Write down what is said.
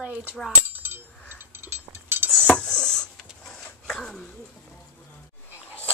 Blades rock. Come.